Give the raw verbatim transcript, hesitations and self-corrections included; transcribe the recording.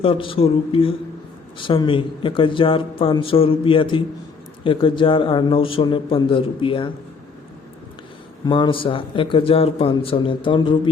આઠસો રૂપિયા. સમી એક હજાર પાંચસો રૂપિયાથી એક હજાર નવસો ને પંદર રૂપિયા. માણસા એક હજાર પાંચસો ને ત્રણ રૂપિયા.